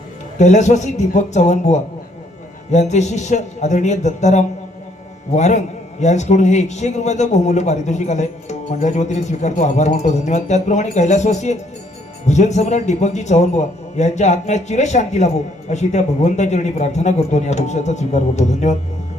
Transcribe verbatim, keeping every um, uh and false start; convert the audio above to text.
कैलासवासी दीपक चव्हाण बुवा यांचे शिष्य आदरणीय दत्ताराम वारंग यांच्याकडून हे एकशे एक रुपयाचं बहुमूल्य पारितोषिक आलंय. मंडळाच्या वतीने स्वीकारतो, आभार मानतो, धन्यवाद. त्याचप्रमाणे कैलासवासी भजन सम्राट दीपकजी चव्हाण बुवा यांच्या आत्म्यास चिरशांती लाभो अशी त्या भगवंताचरणी प्रार्थना करतो आणि या बक्षिसाचा स्वीकार करतो. धन्यवाद.